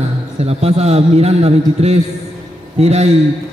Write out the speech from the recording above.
Se la pasa Miranda, 23. Tira y.